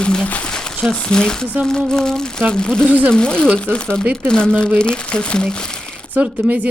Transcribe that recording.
Часник замовила. Так, буду зимою оце садити на Новий рік часник. Сорт.